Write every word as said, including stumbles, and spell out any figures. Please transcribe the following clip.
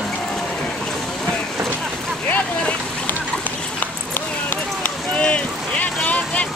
Yeah, buddy. Yeah, dog.